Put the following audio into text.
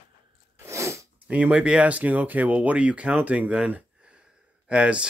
And you might be asking, okay, well, what are you counting then as